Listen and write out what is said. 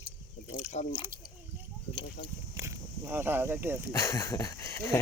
เป็นของคัน เป็นของคัน มาถ่ายใกล้ๆ สิ